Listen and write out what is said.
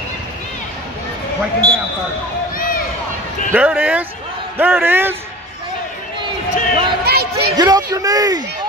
Breaking down first. There it is. There it is. Get up your knees.